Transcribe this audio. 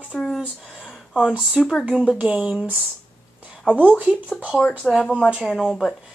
Walkthroughs on Super Goomba games. I will keep the parts that I have on my channel, but